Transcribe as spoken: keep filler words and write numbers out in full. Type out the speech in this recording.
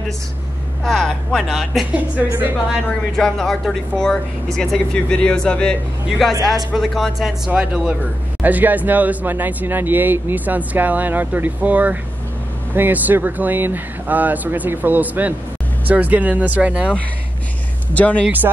Just, ah, why not? So he stayed behind. We're gonna be driving the R thirty-four. He's gonna take a few videos of it. You guys asked for the content, so I deliver. As you guys know, this is my nineteen ninety-eight Nissan Skyline R thirty-four. Thing is super clean. Uh, so we're gonna take it for a little spin. So we're just getting in this right now. Jonah, you excited?